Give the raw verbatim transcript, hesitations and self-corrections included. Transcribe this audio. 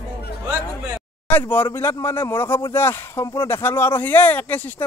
বৰবিলাত মানে মনসা পূজা সম্পূৰ্ণ দেখালোঁ আৰু সেয়ে একে চিষ্টেম।